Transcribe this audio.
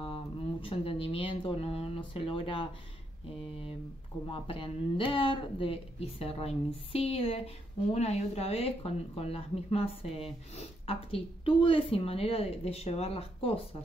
Mucho entendimiento, no se logra como aprender y se reincide una y otra vez con las mismas actitudes y manera de llevar las cosas.